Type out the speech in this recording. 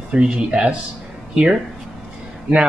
3GS here. Now,